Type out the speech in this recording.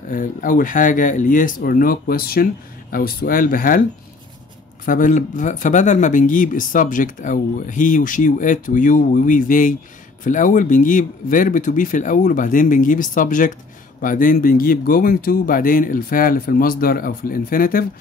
أول حاجة ال yes or no question أو السؤال بهل. فبدل ما بنجيب ال subject أو he و she و it و you و we they في الأول، بنجيب verb to be في الأول، وبعدين بنجيب ال subject، وبعدين بنجيب going to، بعدين الفعل في المصدر أو في ال infinitive.